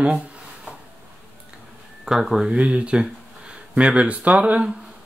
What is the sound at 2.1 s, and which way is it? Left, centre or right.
Speech, centre.